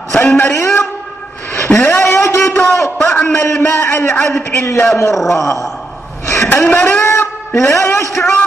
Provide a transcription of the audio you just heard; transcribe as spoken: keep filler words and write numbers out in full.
فالمريض لا يجد طعم الماء العذب إلا مرا. المريض لا يشعر.